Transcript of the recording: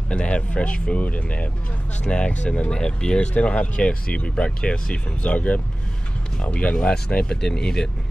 And they have fresh food, and they have snacks, and then they have beers. They don't have KFC. We brought KFC from Zagreb. We got it last night, but didn't eat it.